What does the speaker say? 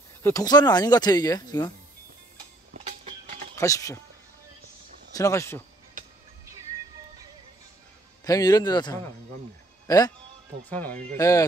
그 독사는 아닌 것 같아요, 이게 지금. 가십시오. 지나가십시오. 뱀이 이런 데 나타나. 독사는 아닌 것 같네. 예? 독사는 아닌 것 같아. 예.